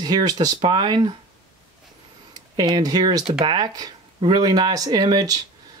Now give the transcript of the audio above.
Here's the spine, and here's the back. Really nice image.